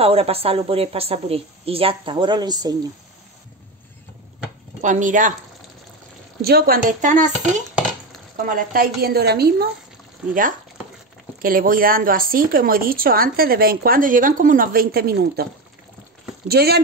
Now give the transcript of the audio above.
Ahora pasarlo por el pasapuré y ya está, ahora os lo enseño. Pues mirad, yo cuando están así, como la estáis viendo ahora mismo, mirad, que le voy dando así, como he dicho antes, de vez en cuando, llevan como unos 20 minutos. Yo ya